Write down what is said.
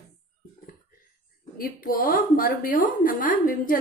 இப்போ மறுபடியும் நம்ம விம் ஜெல்.